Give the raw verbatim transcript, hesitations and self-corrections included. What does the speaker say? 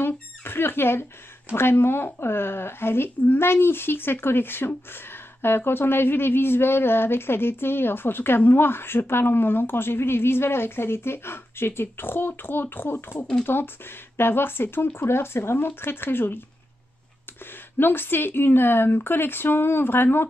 Pluriel. Vraiment, euh, elle est magnifique cette collection. Euh, quand on a vu les visuels avec la D T, enfin en tout cas moi, je parle en mon nom, quand j'ai vu les visuels avec la D T, j'étais trop trop trop trop contente d'avoir ces tons de couleurs, c'est vraiment très très joli. Donc c'est une euh, collection vraiment